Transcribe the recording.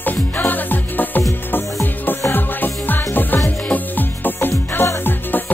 N'ababasati. Basibula wa isimanje manje. N'ababasati.